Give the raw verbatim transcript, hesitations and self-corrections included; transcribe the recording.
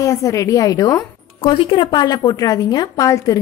பாயாசம் ready ஆகிடும். கொதிக்கிற பாலில் போட்டுறாதீங்க, பால் திரி.